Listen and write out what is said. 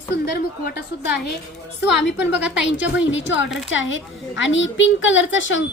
सुंदर मुखवटा सुद्धा आहे. स्वामी पण बघा ताईंच्या बहिणीच्या ऑर्डरचे आहेत आणि पिंक कलरचा शंख.